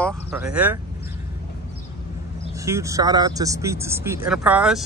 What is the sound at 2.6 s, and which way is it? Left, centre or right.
Speech, centre.